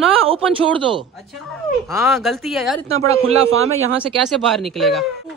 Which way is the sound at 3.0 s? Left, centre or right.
Centre.